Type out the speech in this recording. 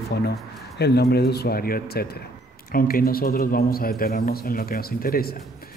El nombre de usuario, etc. Aunque nosotros vamos a detenernos en lo que nos interesa.